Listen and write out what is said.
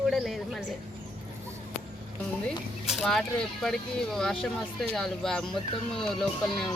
కూడా లేదు మళ్ళీ. ఉంది. వాటర్ ఎప్పటికీ వర్షం వస్తే చాలు మొత్తం లోపలనే.